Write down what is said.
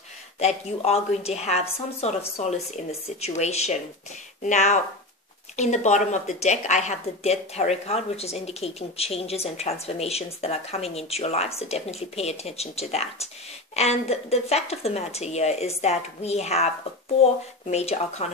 that you are going to have some sort of solace in the situation. Now, in the bottom of the deck, I have the Death Tarot card, which is indicating changes and transformations that are coming into your life. So definitely pay attention to that. And the fact of the matter here is that we have four major arcana.